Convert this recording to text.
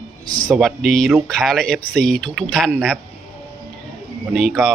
สวัสดีลูกค้าและ FC ทุกท่านนะครับ วันนี้ก็